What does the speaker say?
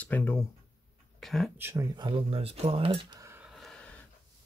Spindle catch. Let me get my long nose pliers.